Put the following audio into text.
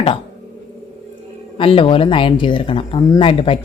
കേട്ടോ. നല്ലപോലെ അയൺ ചെയ്തെടുക്കണം. നന്നായിട്ട് പറ്റി.